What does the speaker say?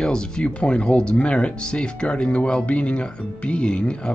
Viewpoint holds merit, safeguarding the well-being of